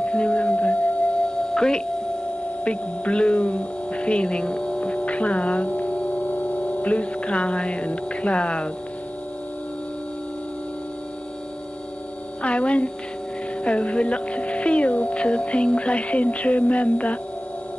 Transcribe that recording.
I can remember great big blue feeling of clouds, blue sky and clouds. I went over lots of fields and things I seem to remember.